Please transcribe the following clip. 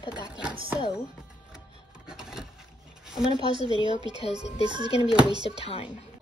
Put back in. So I'm gonna pause the video because this is gonna be a waste of time.